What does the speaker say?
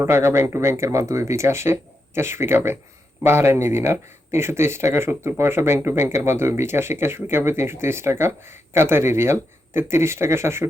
টাকা bank to ব্যাংকের মাধ্যমে বিকাশে ক্যাশ পিকআপে। বাহরাইনি দিনার 323 টাকা 70 পয়সা ব্যাংক টু ব্যাংকের মাধ্যমে বিকাশে ক্যাশ পিকআপে 323 টাকা। কাতারি রিয়াল 33 টাকা 67।